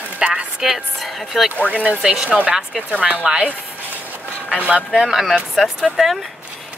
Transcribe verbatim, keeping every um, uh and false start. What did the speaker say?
Baskets. I feel like organizational baskets are my life. I love them. I'm obsessed with them.